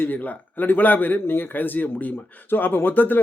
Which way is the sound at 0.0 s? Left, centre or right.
Left.